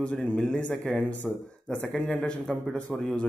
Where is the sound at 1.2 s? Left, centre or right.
Centre.